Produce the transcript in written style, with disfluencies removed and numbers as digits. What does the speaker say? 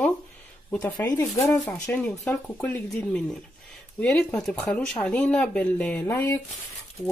وتفعيل الجرس عشان يوصلكوا كل جديد مننا. ويا ريت ما تبخلوش علينا بال like.